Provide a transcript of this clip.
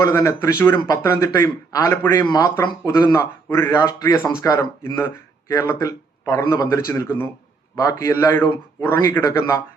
അതുപോലെ തന്നെ തൃശ്ശൂരും പത്തനംതിട്ടയും ആലപ്പുഴയും മാത്രം ഒതുങ്ങുന്ന ഒരു രാഷ്ട്രീയ സംസ്കാരം ഇന്ന് കേരളത്തിൽ പടർന്നു പന്തലിച്ചു നിൽക്കുന്നു. ബാക്കി എല്ലായിടവും ഉറങ്ങിക്കിടക്കുന്ന